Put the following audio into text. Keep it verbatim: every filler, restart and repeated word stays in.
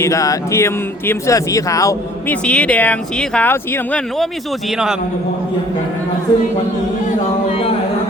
นี่ก็ทีมทีมเสื้อสีขาว มีสีแดงสีขาวสีน้ำเงินโอ้มีสู้สีเนาะครับ ซึ่งวันนี้เราได้รับ